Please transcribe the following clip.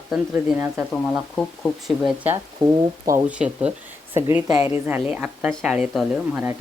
स्वातंत्र्य दिनाचा तुम्हाला खूप खूप शुभेच्छा. खूप पाऊस येतोय, सगळी तयारी झाली. आत्ता शाळेत आलो मराठी.